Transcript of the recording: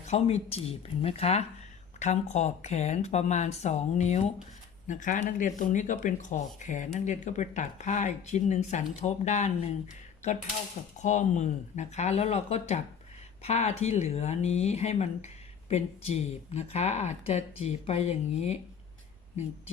เขามีจีบเห็นไหมคะทำขอบแขนประมาณ 2 นิ้ว นะคะ นักเรียนตรงนี้ก็เป็นขอบแขน นักเรียนก็ไปตัดผ้าอีกชิ้นหนึ่งสันทบด้านหนึ่งก็เท่ากับข้อมือนะคะ แล้วเราก็จับผ้าที่เหลือนี้ให้มันเป็นจีบนะคะ อาจจะจีบไปอย่างนี้ หนึ่ง